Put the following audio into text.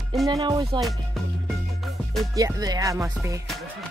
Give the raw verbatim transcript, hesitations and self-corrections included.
And then I was like, it, yeah, yeah, it must be.